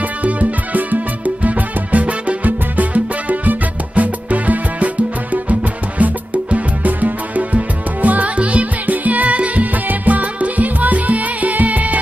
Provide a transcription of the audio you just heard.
Waa ii micyaadeye maantii hore.